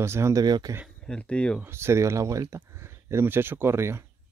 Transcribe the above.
Entonces, donde vio que el tío se dio la vuelta, el muchacho corrió.